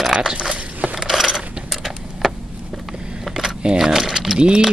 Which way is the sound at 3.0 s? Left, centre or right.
Centre.